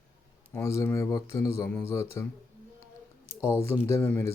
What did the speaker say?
Malzemeye baktığınız zaman zaten aldım dememeniz.